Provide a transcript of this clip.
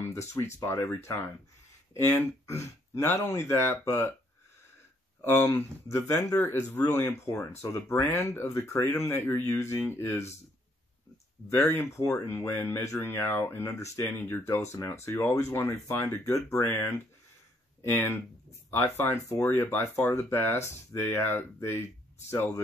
The sweet spot every time. And not only that, but the vendor is really important. So the brand of the Kratom that you're using is very important when measuring out and understanding your dose amount. So you always want to find a good brand, and I find Foria by far the best. They sell